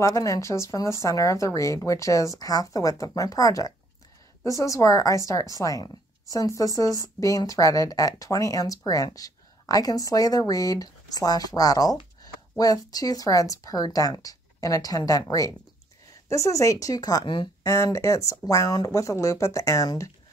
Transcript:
11 inches from the center of the reed, which is half the width of my project. This is where I start sleying. Since this is being threaded at 20 ends per inch, I can sley the reed slash rattle with 2 threads per dent in a 10 dent reed. This is 8-2 cotton and it's wound with a loop at the end.